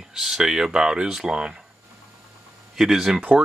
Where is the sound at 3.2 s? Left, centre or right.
Right.